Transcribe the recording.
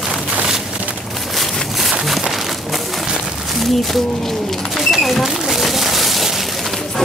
Nitu.